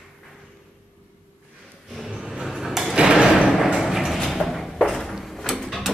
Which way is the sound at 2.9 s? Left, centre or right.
Centre.